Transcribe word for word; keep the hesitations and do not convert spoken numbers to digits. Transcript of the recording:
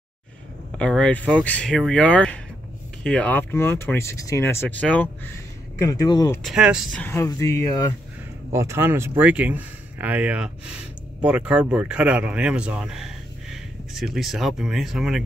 All right, folks, here we are. Kia Optima twenty sixteen S X L. Gonna do a little test of the uh, autonomous braking. I uh, bought a cardboard cutout on Amazon. You see Lisa helping me, so I'm gonna